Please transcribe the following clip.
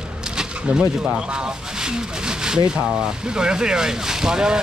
两尾100，买头啊。你大粒细粒的？大粒的。